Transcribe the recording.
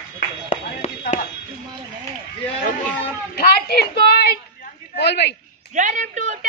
13 point. बोल भाई। 11 to.